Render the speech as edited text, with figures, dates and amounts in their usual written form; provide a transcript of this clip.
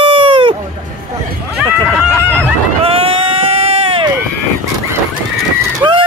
Hey!